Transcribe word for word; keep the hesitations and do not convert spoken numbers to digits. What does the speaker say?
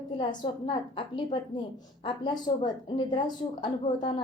व्यक्तीला स्वप्नात आपली पत्नी आपल्यासोबत निद्रासुख अनुभवताना.